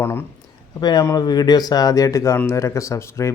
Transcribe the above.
അപ്പോൾ നമ്മൾ വീഡിയോസ് ആദ്യമായിട്ട് കാണുന്നവരൊക്കെ സബ്സ്ക്രൈബ്.